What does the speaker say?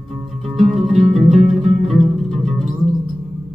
(no speech)